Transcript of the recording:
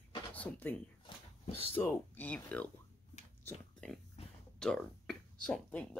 Something so evil. Something dark. Something.